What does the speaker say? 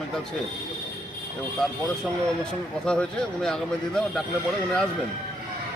আগামীকাল শেষ এবং তারপরের সঙ্গে ওনার সঙ্গে কথা হয়েছে, উনি আগামী দিনেও ডাকলে পরে উনি আসবেন।